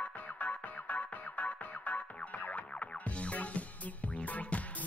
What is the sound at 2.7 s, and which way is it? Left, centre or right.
Music, left.